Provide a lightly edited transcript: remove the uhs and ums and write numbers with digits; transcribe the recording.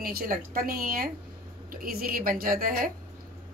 नीचे लगता नहीं है, तो इजीली बन जाता है।